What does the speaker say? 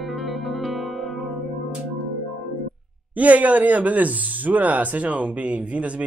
E aí, galerinha, belezura? Sejam bem-vindas e